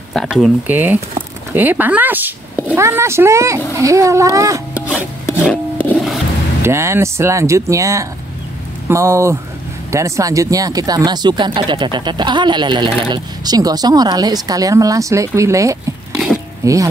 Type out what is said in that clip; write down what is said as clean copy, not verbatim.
Tak dunke. Panas. Panas, Lek. Iyalah. Dan selanjutnya kita masukkan ada. Ah, sing gosong ora, Lek, sekalian melas, Lek, kuwi, Lek.